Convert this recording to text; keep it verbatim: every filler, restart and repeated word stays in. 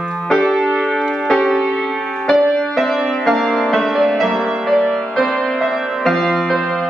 (no speech)